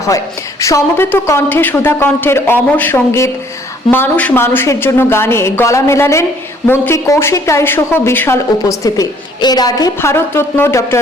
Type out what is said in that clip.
হয়। সমবেত কণ্ঠে সুধাকণ্ঠের অমর সঙ্গীত মানুষ মানুষের জন্য গানে গলা মেলালেন মন্ত্রী কৌশিক রায় সহ বিশাল উপস্থিতি। এর আগে ভারতরত্ন ডক্টর।